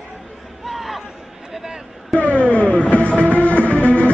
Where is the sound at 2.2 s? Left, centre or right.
Left.